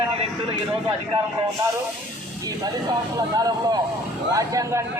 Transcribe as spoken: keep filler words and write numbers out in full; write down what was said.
వ్యక్తులు ఈ రోజు అధికారంలో ఉన్నారు. ఈ పది సంవత్సరాల కాలంలో రాజ్యాంగాన్ని.